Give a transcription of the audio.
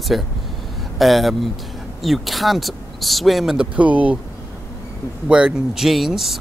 Here. You can't swim in the pool wearing jeans.